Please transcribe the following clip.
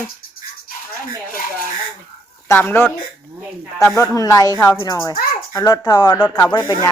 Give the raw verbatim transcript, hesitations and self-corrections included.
ตำรถ ตำรถหุ่นไลเขาพี่น้องเอ้ยรถทอรถเขาบ่ได้เป็นหยัง